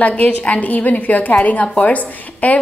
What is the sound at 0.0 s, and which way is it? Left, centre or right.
A woman's voice, left.